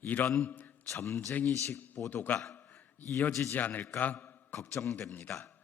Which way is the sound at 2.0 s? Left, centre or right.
Left.